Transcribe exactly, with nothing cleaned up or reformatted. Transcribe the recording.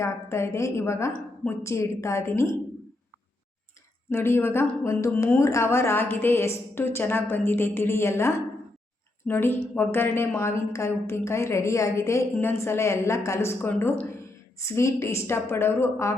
ಆಗ್ತಾಯಿದೆ. ಇವಾಗ ಮುಚ್ಚಿ ಇಡ್ತಾ ಇದ್ದೀನಿ. ನೋಡಿ, ಇವಾಗ ಒಂದು ಮೂರು ಅವರ್ ಆಗಿದೆ. ಎಷ್ಟು ಚೆನ್ನಾಗಿ ಬಂದಿದೆ ತಿಳಿ ಎಲ್ಲ. ನೋಡಿ, ಒಗ್ಗರಣೆ ಮಾವಿನಕಾಯಿ ಉಪ್ಪಿನಕಾಯಿ ರೆಡಿಯಾಗಿದೆ. ಇನ್ನೊಂದು ಸಲ ಎಲ್ಲ ಕಲಿಸ್ಕೊಂಡು ಸ್ವೀಟ್ ಇಷ್ಟಪಡೋರು.